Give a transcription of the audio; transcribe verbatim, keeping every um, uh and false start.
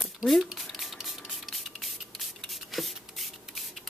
The glue.